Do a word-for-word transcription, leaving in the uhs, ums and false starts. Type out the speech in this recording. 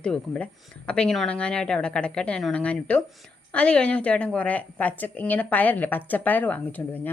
വെക്കുമ്പോഴേ. അപ്പോൾ ഇങ്ങനെ ഉണങ്ങാനായിട്ട് അവിടെ കിടക്കട്ടെ, ഞാൻ ഉണങ്ങാനിട്ടു. അത് കഴിഞ്ഞ് ചേട്ടൻ കുറേ പച്ച ഇങ്ങനെ പയറില്ലേ, പച്ചപ്പയർ വാങ്ങിച്ചുകൊണ്ട് വന്നു.